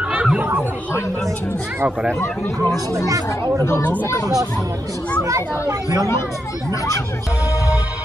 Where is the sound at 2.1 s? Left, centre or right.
Left.